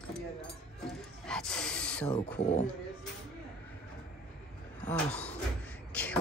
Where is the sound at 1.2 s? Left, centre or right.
Centre.